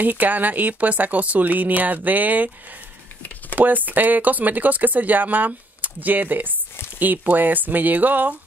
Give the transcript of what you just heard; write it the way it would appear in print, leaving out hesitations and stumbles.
Mexicana y pues sacó su línea de pues cosméticos que se llama Jedes. Y pues me llegó.